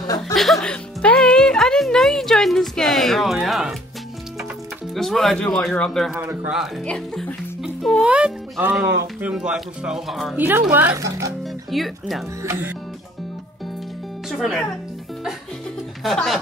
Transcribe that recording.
Babe, I didn't know you joined this game. Girl, yeah. This is what I do while you're up there having a cry. What? Oh, Kim's life is so hard. You know what? You no. Superman.